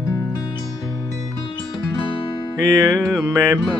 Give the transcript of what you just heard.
夢も。